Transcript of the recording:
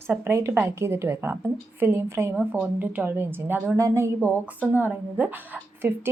Separate pack ചെയ്തിട്ട് വെക്കണം. അപ്പം film frame 4 into 12 ഇഞ്ചിന്റെ. അതുകൊണ്ട് തന്നെ ഈ ബോക്സ് എന്ന് പറയുന്നത് 50.